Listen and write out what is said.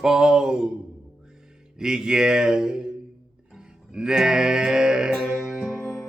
버리겠네.